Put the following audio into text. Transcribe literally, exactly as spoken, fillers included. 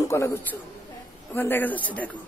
কলাগুচ্ছ ওখানে দেখা যাচ্ছে, দেখো।